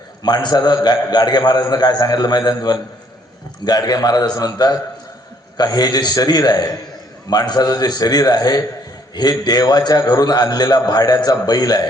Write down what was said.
माणसाचं गाडगे महाराजांना काय सांगितलं माहिती आहे ना तुम्हाला? गाडगे महाराज असं म्हणतात का हे जे शरीर आहे, माणसाचं जे शरीर आहे, हे देवाच्या घरून आणलेला भाड्याचा बैल आहे.